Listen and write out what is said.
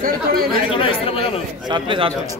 थोड़ा इस तरफ हो जाओ। साथ में साथ में।